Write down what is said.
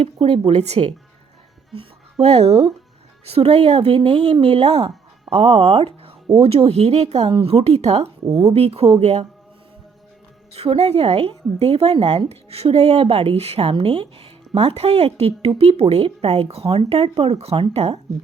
করে বলেছে, ওয়েল, সুরাইয়া भी नहीं मिला और वो जो हीरे का अंगूठी था वो भी खो गया। শোনা যায় দেবানন্দ সুরাইয়ার বাড়ির সামনে মাথায় একটি টুপি পরে প্রায় ঘন্টার পর ঘন্টা।